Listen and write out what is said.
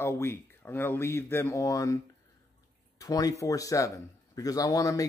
A week. I'm going to leave them on 24/7 because I want to make